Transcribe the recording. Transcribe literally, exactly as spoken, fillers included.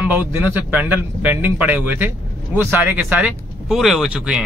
बहुत दिनों से पेंडल पेंडिंग पड़े हुए थे, वो सारे के सारे पूरे हो चुके हैं।